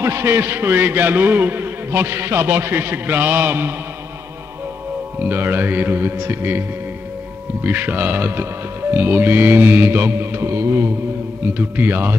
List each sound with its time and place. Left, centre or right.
0.0 s a man's voice: right
5.2 s mantra: right
7.6 s mantra: right
11.5 s a man's voice: right